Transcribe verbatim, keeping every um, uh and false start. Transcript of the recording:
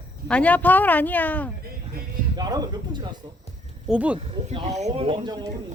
아니야, 파울 아니야. 야, 알아면 몇 분 지났어? 오 분. 아, 오 분 인정, 오 분.